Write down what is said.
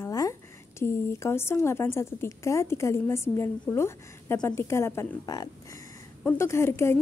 Di 0813 3590 8384. Untuk harganya